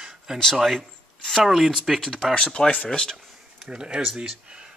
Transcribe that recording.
And so I thoroughly inspected the power supply first, and it has these